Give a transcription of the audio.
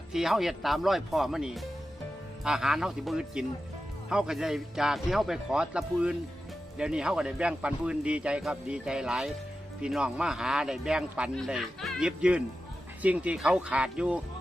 ที่เฮาเฮ็ดตามรอยพ่อมานี่ อาหารเฮาสิบ่อึดกินเฮาก็ได้จากที่เฮาไปขอรับผู้อื่นเดี๋ยวนี้เฮาก็ได้แบ่งปันผู้อื่นดีใจครับ ดีใจหลาย พี่น้องมาหาได้แบ่งปันได้หยิบยื่นสิ่งที่เขาขาดอยู่